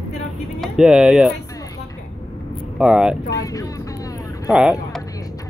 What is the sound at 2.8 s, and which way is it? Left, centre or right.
Speech, centre.